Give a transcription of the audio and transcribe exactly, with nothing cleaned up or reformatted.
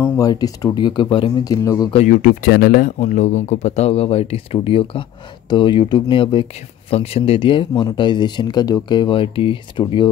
Y T studio के बारे में जिन लोगों का यूट्यूब चैनल है उन लोगों को पता होगा Y T studio का। तो यूट्यूब ने अब एक फंक्शन दे दिया है मोनेटाइजेशन का, जो कि Y T studio.